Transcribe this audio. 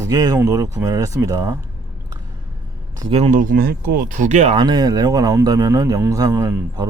두 개 정도를 구매를 했습니다. 두 개 정도를 구매했고, 두 개 안에 레어가 나온다면은 영상은 바로.